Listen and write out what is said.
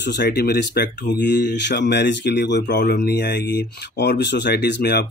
Society में respect होगी, marriage के लिए कोई प्रॉब्लम नहीं आएगी, और भी सोसाइटीज़ में आप।